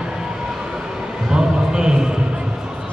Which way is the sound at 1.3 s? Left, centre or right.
Right.